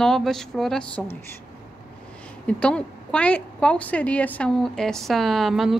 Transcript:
Novas florações. Então, qual seria essa manutenção?